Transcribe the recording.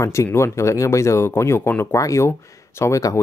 Hoàn chỉnh luôn. Hiểu như bây giờ có nhiều con nó quá yếu so với cả hồi.